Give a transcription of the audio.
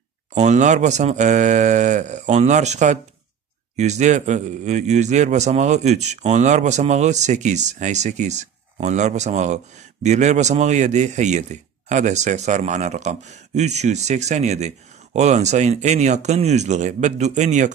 Onlar شقد؟ Yüzler basamağı 3. Onlar basamağı 8. هي 8. Onlar basamağı. Birler basamağı 7. هي 7. هذا صار معنا الرقم 387 olan sayının en yakın yüzlüğü. بده en yakın.